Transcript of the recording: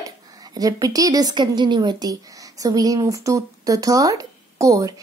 Repetee discontinuity. So we'll move to the third, core.